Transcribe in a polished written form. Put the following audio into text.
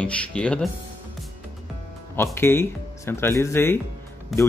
Esquerda. Ok, centralizei. Deu.